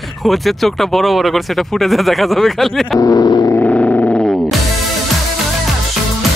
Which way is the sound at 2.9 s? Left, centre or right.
Left.